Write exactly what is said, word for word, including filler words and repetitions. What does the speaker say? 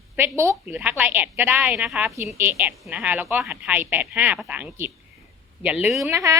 Facebook หรือทักไลน์แอดก็ได้นะคะ พิมพ์ A แอดนะคะ แล้วก็หัดไทย แปดสิบห้า ภาษาอังกฤษ อย่าลืมนะคะ